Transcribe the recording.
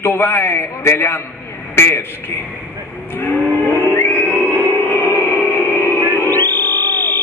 Това е Делян Пеевски.